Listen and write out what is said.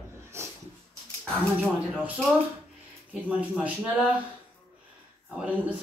Aber manchmal geht auch so, geht manchmal schneller, aber dann ist